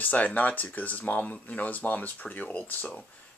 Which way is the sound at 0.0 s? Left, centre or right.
Left.